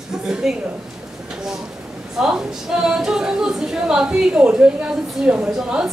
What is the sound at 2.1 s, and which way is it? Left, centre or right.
Speech, centre.